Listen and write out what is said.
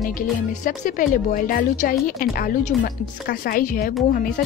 के लिए हमें सबसे पहले बॉइल्ड आलू चाहिए एंड आलू जो इसका साइज है वो हमेशा।